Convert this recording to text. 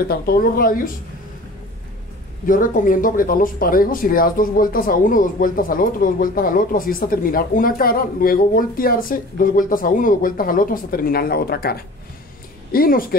Apretar todos los radios. Yo recomiendo apretar los parejos. Si le das dos vueltas a uno, dos vueltas al otro, dos vueltas al otro, así hasta terminar una cara, luego voltearse, dos vueltas a uno, dos vueltas al otro, hasta terminar la otra cara. Y nos queda.